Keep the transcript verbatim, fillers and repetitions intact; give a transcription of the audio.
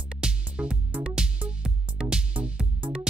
(no speech)